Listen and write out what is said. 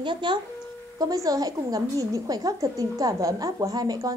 Nhất nhé. Còn bây giờ hãy cùng ngắm nhìn những khoảnh khắc thật tình cảm và ấm áp của hai mẹ con.